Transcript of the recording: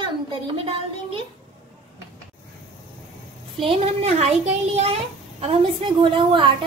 हम तरी में डाल देंगे। फ्लेम हमने हाई कर लिया है। अब हम इसमें घोला हुआ आटा।